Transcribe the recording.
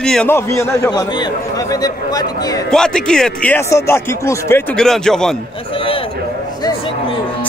Novinha, né, Giovanni? Novinha, vai vender por 4.500. 4.500. E essa daqui com os peitos grandes, Giovanni? Essa aí é 5 mil.